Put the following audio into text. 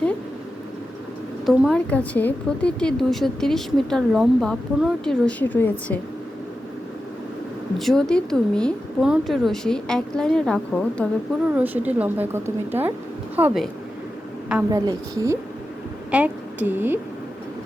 তোমার কাছে প্রতিটি 230 মিটার লম্বা 15টি রশি রয়েছে। যদি তুমি 15টি রশি এক লাইনে রাখো, তবে পুরো রশিটি লম্বায় কত মিটার হবে? আমরা লিখি, একটি।